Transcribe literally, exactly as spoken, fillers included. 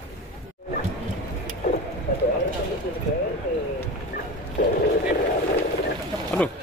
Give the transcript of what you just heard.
Aduh.